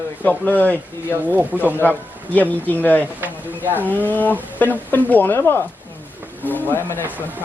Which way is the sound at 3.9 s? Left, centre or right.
Left.